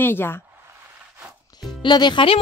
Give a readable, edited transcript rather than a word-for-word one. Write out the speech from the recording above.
Ella. Lo dejaremos.